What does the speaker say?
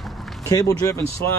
Cable driven slide.